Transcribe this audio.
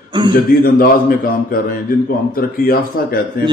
जदीद अंदाज में काम कर रहे हैं, जिनको हम तरक्की याफ्ता कहते हैं।